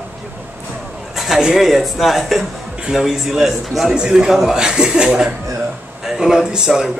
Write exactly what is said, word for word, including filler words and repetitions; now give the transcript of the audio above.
I hear you. It's not it's no easy list. Not easy to come by. Yeah. Anyway. Well, no, these southern.